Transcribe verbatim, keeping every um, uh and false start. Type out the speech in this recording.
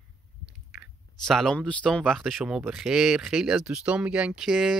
سلام دوستان، وقت شما بخیر. خیلی از دوستان می‌گن که.